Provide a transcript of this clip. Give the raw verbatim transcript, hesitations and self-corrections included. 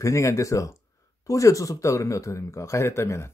변형이 안 돼서 도저히 어쩔 수 없다 그러면 어떻게 됩니까? 가열했다면.